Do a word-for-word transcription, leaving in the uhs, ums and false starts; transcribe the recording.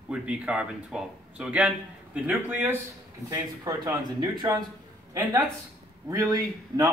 would be carbon twelve. So again, the nucleus contains the protons and neutrons, and that's really not